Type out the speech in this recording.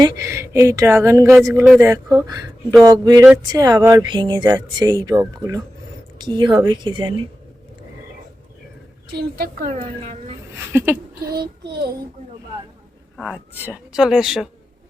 এই ড্রাগন গাছগুলো দেখো, ডগ বেরোচ্ছে, আবার ভেঙে যাচ্ছে এই ডগগুলো, কি হবে কে জানে। চিন্তা করো না মা, ঠিকই এইগুলো বড় হবে। আচ্ছা চলে এসো।